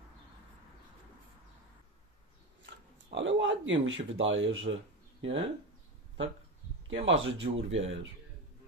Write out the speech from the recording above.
Ale ładnie mi się wydaje, że nie? Tak nie ma, że dziur, wiesz.